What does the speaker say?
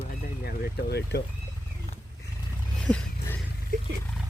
બેઠો બેઠો.